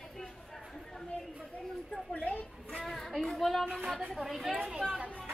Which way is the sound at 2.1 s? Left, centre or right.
Left.